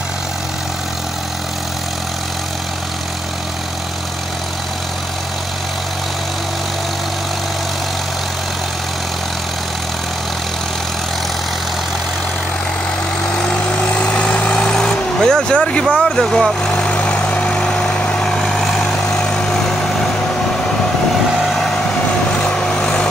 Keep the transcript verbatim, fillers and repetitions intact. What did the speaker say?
भैया शहर की पावर देखो आप।